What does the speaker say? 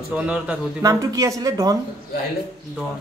ডনৰ তাত সুধিব। নামটো কি আছিলে? ডন? ডন।